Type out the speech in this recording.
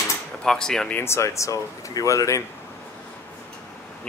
Epoxy on the inside so it can be welded in.